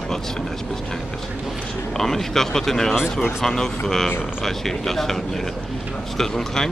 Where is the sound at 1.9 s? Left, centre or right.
Centre.